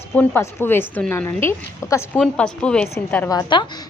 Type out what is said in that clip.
Spoon పసుపు వేస్తున్నానండి. ఒక స్పూన్ పసుపు వేసిన తర్వాత.